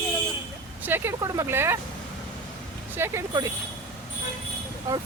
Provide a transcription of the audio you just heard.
Shake hand ಕೊಡು ಮಗಳೇ, shake hand ಕೊಡಿ. ಅವಳು.